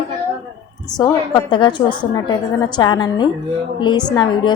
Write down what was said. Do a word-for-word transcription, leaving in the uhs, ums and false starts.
So కొత్తగా చూస్తున్నట్టయితే నా ఛానల్ని ప్లీజ్ నా వీడియో.